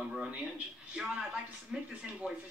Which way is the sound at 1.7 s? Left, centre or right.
Centre.